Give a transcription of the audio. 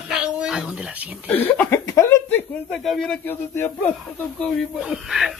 ¿A dónde la sientes? Acá la tengo, esta acá, mira que yo te estoy aplastando con mi mano.